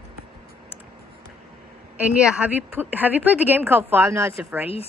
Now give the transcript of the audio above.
And yeah, have you played the game called Five Nights at Freddy's?